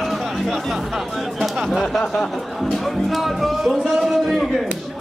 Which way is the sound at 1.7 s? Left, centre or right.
Centre.